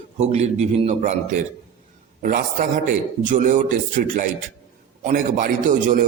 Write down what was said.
হুগলির বিভিন্ন প্রান্তের। রাস্তাঘাটে জ্বলে ওঠে স্ট্রিট লাইট, অনেক বাড়িতেও জ্বলে।